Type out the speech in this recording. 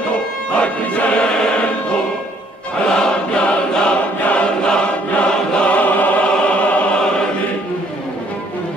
Agrigento, alla mia, alla mia, alla mia, l'armi.